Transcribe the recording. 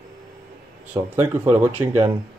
So thank you for watching and